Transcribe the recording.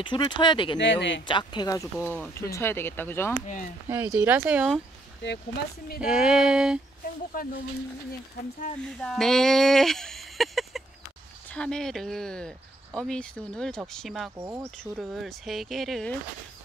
줄을 쳐야 되겠네요. 네네. 여기 쫙 해가지고 줄 쳐야 되겠다, 그죠? 예. 네, 이제 일하세요. 네, 고맙습니다. 네. 행복한 노무님 감사합니다. 네. 참외를 어미순을 적심하고 줄을 3개를.